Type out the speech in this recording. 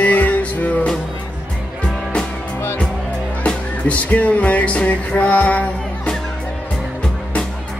Angel, your skin makes me cry.